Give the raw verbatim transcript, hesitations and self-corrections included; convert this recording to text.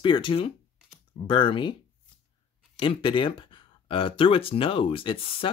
Spiritomb, Burmy, Impidimp. Uh, through its nose, it sucks.